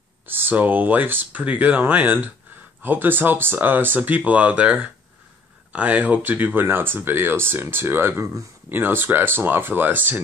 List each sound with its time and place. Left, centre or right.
0.3 s speech: right